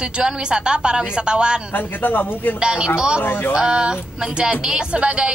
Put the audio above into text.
Tujuan wisata para wisatawan. Kan kita nggak mungkin. Dan itu menjadi sebagai.